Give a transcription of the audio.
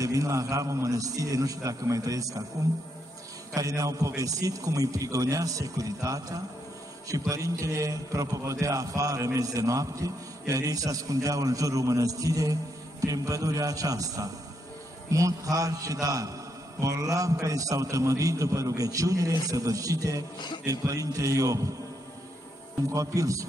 Vin la hramul mănăstire, nu știu dacă mai trăiesc acum, care ne-au povestit cum îi prigonea securitatea și părintele propovădea afară mez de noapte, iar ei se ascundeau în jurul mănăstirii prin pădurea aceasta. Mult har și dar, bolnavi care s-au tămăduit după rugăciunile săvârșite de Părintele Iov. Un copil.